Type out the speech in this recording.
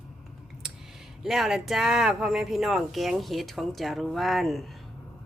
แล้วละจ้าพ่อแม่พี่น้องแกงเห็ดของจารุวรรณ